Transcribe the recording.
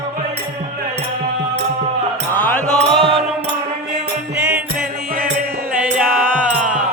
நாள்தோறும் உறங்குகின்றேன் தெரியவில்லையா?